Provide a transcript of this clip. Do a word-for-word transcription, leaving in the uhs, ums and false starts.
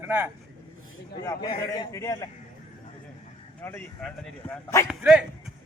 என்ன? சரியா இல்ல.